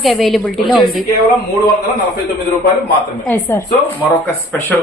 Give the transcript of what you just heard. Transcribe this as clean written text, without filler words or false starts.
అవైలబిలిటీలో ఉంది. కేవలం ₹349 మాత్రమే. Yes, sir. So మరొక స్పెషల్.